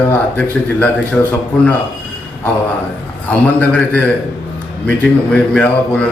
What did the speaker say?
अध्यक्ष, जिल्हाध्यक्ष संपूर्ण अहमदनगर येथे मीटिंग मेळावा बोलवला.